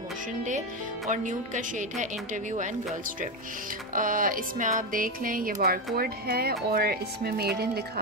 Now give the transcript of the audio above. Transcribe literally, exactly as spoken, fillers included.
Promotion day और nude का shade है interview and girls trip. इसमें आप देख लें, ये बारकोड है और इसमें मेड इन लिखा।